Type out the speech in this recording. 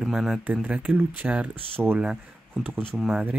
Hermana tendrá que luchar sola junto con su madre.